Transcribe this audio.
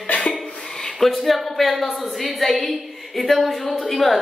Continue acompanhando nossos vídeos aí e tamo junto. E, mano,